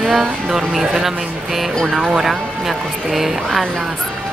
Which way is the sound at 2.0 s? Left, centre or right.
Centre.